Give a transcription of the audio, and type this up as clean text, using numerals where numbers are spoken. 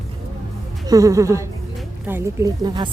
รายเล็กๆนะคะ